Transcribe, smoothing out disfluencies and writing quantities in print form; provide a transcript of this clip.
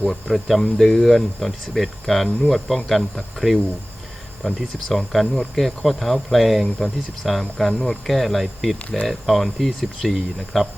วดประจำเดือน ตอนที่ 11 การนวดป้องกันตะคริว ตอนที่ 12 การนวดแก้ข้อเท้าแพลง ตอนที่ 13 การนวดแก้ไหล่ติด และตอนที่ 14 นะครับ